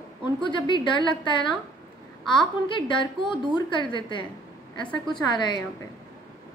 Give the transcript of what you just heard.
उनको जब भी डर लगता है ना, आप उनके डर को दूर कर देते हैं, ऐसा कुछ आ रहा है यहाँ पे।